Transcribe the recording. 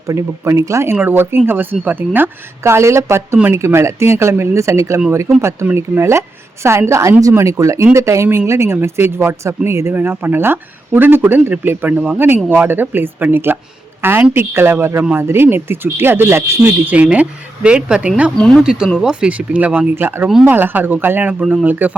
பண்ணி புக் பண்ணிக்கலாம். எங்களோட ஒர்க்கிங் ஹவர்ஸ்னு பார்த்தீங்கன்னா காலையில் 10 மணிக்கு மேலே, திங்கக்கிழமையிலேருந்து சனிக்கிழமை வரைக்கும் 10 மணிக்கு மேலே, சாயந்தரம் 5 மணிக்குள்ளே. இந்த டைமிங்கில் நீங்கள் மெசேஜ், வாட்ஸ்அப்னு எது வேணால் பண்ணலாம். உடனுக்குடன் ரிப்ளை பண்ணுவாங்க. நீங்கள் உங்கள் ஆர்டரை ப்ளேஸ் பண்ணிக்கலாம். ஆன்டிக் கலர் வர்ற மாதிரி நெத்தி சுட்டி, அது லக்ஷ்மி டிசைனு. ரேட் பார்த்தீங்கன்னா 390 ரூபா, ஃப்ரீ ஷிப்பிங்கில் வாங்கிக்கலாம். ரொம்ப அழகாக இருக்கும். கல்யாண பொண்ணுங்களுக்கு.